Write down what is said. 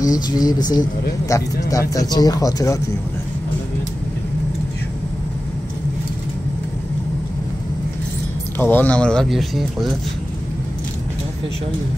یه جوری مثل دفترچه خاطرات میمونه. تا به حال نوار قلب گرفتی خودت؟ فشار.